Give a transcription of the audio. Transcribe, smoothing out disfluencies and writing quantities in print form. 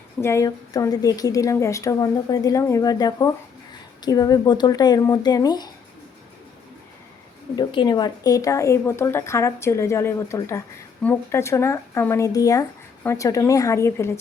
যাই হোক, তোমাদের দেখিয়ে দিলাম, গ্যাসটাও বন্ধ করে দিলাম। এবার দেখো কীভাবে বোতলটা এর মধ্যে আমি ঢুকিয়ে নেবার। এই বোতলটা খারাপ ছিল, জলের বোতলটা, মুখটা ছোনা মানে দিয়া আমার ছোটো মেয়ে হারিয়ে ফেলেছে।